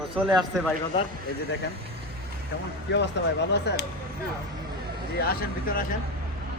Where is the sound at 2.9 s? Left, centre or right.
Left.